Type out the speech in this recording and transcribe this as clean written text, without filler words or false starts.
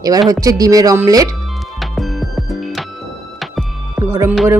এবার হচ্ছে ডিমের অমলেট। গরম গরম।